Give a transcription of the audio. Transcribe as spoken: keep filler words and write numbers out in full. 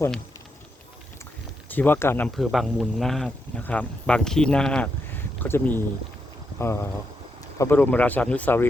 คน ที่ว่าการอำเภอบางมูลนากนะครับ บางขี้นาคก็จะมี เอ่อพระบรมราชานุสาวรีย์